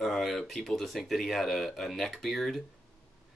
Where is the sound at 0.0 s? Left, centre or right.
Centre.